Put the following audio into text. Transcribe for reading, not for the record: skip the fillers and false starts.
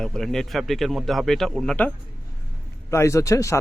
করে নেট ফ্যাব্রিকের মধ্যে হবে এটা ওড়নাটা। প্রাইস হচ্ছে।